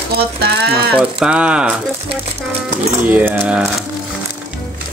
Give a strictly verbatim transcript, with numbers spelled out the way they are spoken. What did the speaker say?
Kota. Mahkota. Mahkota. Iya.